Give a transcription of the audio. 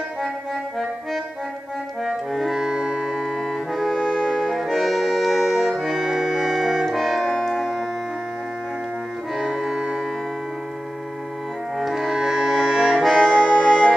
(no speech)